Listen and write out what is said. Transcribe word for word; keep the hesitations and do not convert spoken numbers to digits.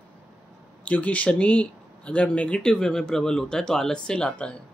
क्योंकि शनि अगर negative way में प्रबल होता है तो आलस्य लाता है।